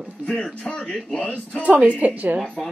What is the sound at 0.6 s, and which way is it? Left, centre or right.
Speech, centre.